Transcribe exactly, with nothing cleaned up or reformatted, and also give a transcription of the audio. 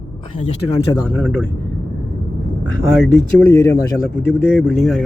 ഞാൻ ജസ്റ്റ് കാണിച്ചതാ, അങ്ങനെ കണ്ടോളി. അടിച്ചുപൊളി ഏരിയ, മാഷാ. പുതിയ പുതിയ ബിൽഡിങ് കാര്യങ്ങൾ.